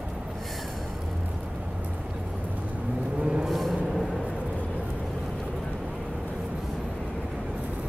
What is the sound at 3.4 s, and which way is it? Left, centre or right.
Vehicle, centre.